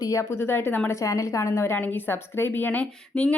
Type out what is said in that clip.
ചെയ്യുക. പുതുതായിട്ട് നമ്മുടെ ചാനൽ കാണുന്നവരാണെങ്കിൽ സബ്സ്ക്രൈബ് ചെയ്യണേ. നിങ്ങൾ.